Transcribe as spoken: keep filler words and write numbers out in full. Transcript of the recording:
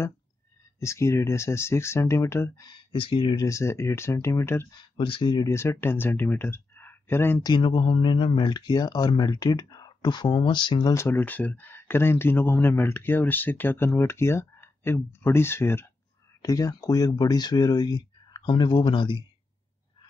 इसकी रेडियस है six centimetre, इसकी रेडियस है एट सेंटीमीटर और इसकी रेडियस है टेन सेंटीमीटर। कह रहा है इन तीनों को हमने ना मेल्ट किया और melted to form a single solid sphere. कह रहा है इन तीनों को हमने मेल्ट किया और इससे क्या कन्वर्ट किया, एक बड़ी स्फीयर। ठीक है, कोई एक बड़ी स्फीयर होएगी, हमने वो बना दी।